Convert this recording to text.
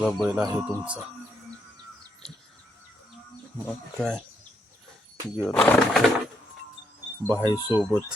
बैल आहे तुमचा. मग काय, गेलो आमच्या भाईसोबत.